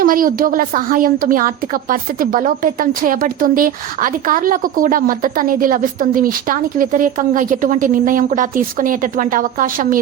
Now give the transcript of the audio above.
మరియు ఉద్యోగుల సహాయంతో మీ ఆర్థిక పరిస్థితి బలోపేతం చేయబడుతుంది. అధికారులకు కూడా మద్దతు అనేది లభిస్తుంది. మీ ఇష్టానికి వ్యతిరేకంగా ఎటువంటి నిర్ణయం కూడా తీసుకునేటటువంటి అవకాశం మీ